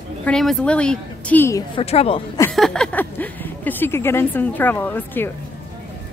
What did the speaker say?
Her name was Lily T for trouble. Because she could get in some trouble. It was cute.